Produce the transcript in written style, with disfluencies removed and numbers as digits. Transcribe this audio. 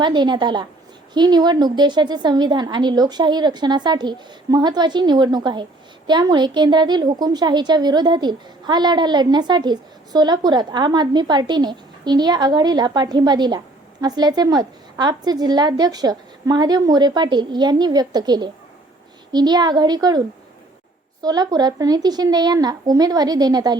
देण्यात आला. ही निवडणूक देशाचे संविधान आणि लोकशाही रक्षणासाठी महत्त्वाची निवडणूक आहे. त्यामुळे केंद्रातील हुकुमशाहीच्या विरोधातील हा लढा लढण्यासाठीच सोलापुरात आम आदमी पार्टीने इंडिया आघाडीला पाठिंबा दिला असल्याचे मत आपचे जिल्हाध्यक्ष महादेव मोरे पाटील यांनी व्यक्त केले. इंडिया आघाडीकडून सोलापुरात प्रणिती शिंदे यांना उमेदवारी देण्यात आली.